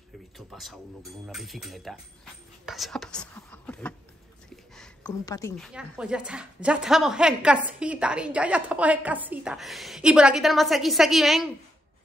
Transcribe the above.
He visto pasar uno con una bicicleta. Ya ha pasado ahora. Sí, con un patín. Ya, pues ya está, ya estamos en casita, niña, ya estamos en casita. Y por aquí tenemos a Seki, Seki, ven.